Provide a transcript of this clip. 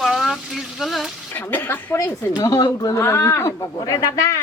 বড় বড় পিসগুলো। সামনে গাছ পড়ে গেছে। ওরে দাদা।